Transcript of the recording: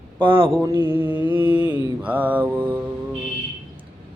पाहुनी भाव.